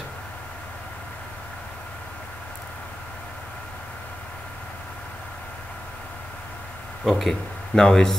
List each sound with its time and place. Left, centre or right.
7.1 s speech: centre